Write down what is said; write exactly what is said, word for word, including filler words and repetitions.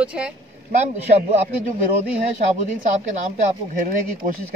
है। मैम, आपके जो विरोधी हैं शहाबुद्दीन साहब के नाम पे आपको घेरने की कोशिश।